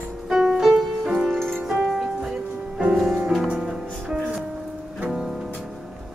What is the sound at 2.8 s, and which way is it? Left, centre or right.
Music, centre.